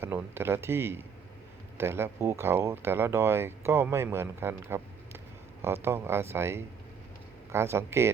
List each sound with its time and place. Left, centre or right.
0.0 s speech: centre